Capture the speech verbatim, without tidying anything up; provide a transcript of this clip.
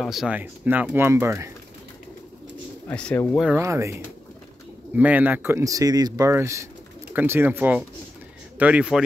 Outside, not one bird. I said, where are they? Man, I couldn't see these birds. Couldn't see them for thirty, forty.